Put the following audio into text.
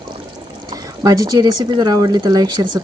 भाजीची रेसिपी जर आवडली तर लाईक, शेअर.